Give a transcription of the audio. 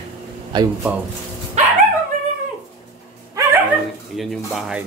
Ayun pa oh. Yan yung bahay.